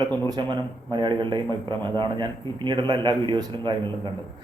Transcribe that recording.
90% മലയാളികളുടെയും അഭിപ്രായം. അതാണ് ഞാൻ ഈ പിന്നീടുള്ള എല്ലാ വീഡിയോസിലും കാര്യങ്ങളിലും കണ്ടത്.